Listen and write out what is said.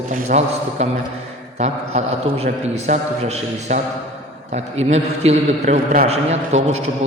там з галстуками, так? А то вже 50, то вже 60. Так? І ми б хотіли би преображення того, що було.